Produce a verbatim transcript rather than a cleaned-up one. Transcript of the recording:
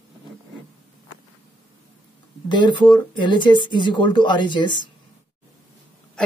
Therefore, L H S is equal to R H S.